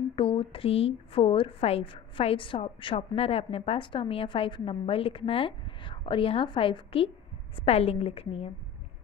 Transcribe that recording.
2 3 4 5, 5 sharpener है अपने पास, तो हमें यहाँ 5 नंबर लिखना है और यहाँ 5 की स्पेलिंग लिखनी है।